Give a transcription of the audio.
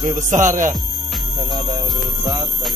Lebih besar ya. Di sana ada yang lebih besar dan